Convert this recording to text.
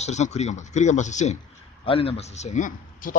Greek embassy. Greek embassy same. Ireland embassy same.